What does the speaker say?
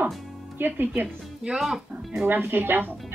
Get tickets. Ja. Jag vågar inte klicka.